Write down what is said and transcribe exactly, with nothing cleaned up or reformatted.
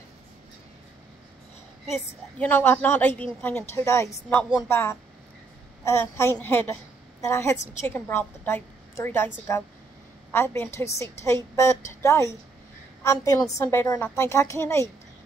This, you know, I've not eaten anything in two days, not one bite. Uh, I ain't had, and I had some chicken broth the day, three days ago. I've been too sick to eat, but today I'm feeling some better and I think I can eat.